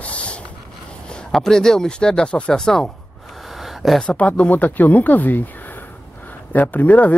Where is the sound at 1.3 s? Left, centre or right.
Centre.